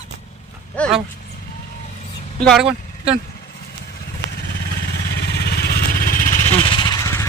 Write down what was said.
ఇంకా అడగండి తినండి.